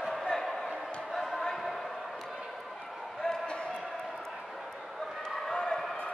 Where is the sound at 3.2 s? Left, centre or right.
Centre.